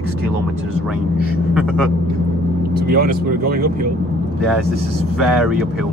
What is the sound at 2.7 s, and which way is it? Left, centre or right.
Speech, right.